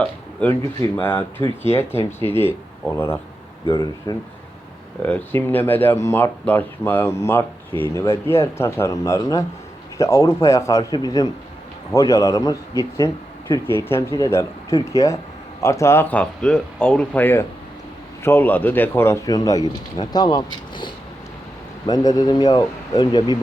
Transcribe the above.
Öncü firma, yani Türkiye temsili olarak görünsün. Simlemede martlaşma, mart şeyini ve diğer tasarımlarını işte Avrupa'ya karşı bizim hocalarımız gitsin Türkiye'yi temsil eden. Türkiye atağa kalktı, Avrupa'yı solladı dekorasyonda gibisine. Tamam. Ben de dedim ya önce bir